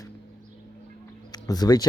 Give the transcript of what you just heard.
Звичайно.